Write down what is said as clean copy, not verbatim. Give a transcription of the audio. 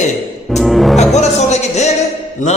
Agora só dele? Não.